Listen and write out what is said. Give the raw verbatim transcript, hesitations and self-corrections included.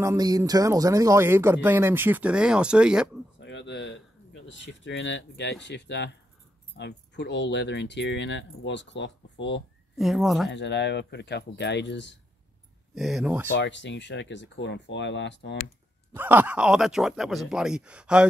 On the internals, anything? Oh yeah, you've got a B and M shifter there, I see, yep. So I got the got the shifter in it, the gate shifter. I've put all leather interior in it. It was cloth before. Yeah, right. Change that over, put a couple gauges. Yeah, nice. Fire extinguisher, because it caught on fire last time. Oh, that's right. That was a bloody hose.